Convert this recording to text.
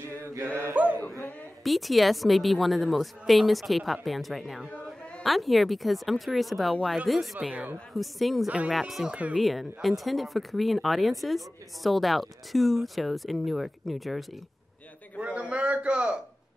BTS may be one of the most famous K-pop bands right now. I'm here because I'm curious about why this band, who sings and raps in Korean, intended for Korean audiences, sold out two shows in Newark, New Jersey. We're in America!